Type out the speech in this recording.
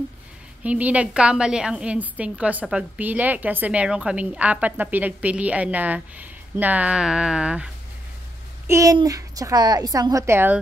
Hindi nagkamali ang instinct ko sa pagpili kasi meron kaming apat na pinagpilian na inn tsaka isang hotel.